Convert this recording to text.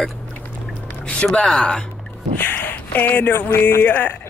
Shaba. And we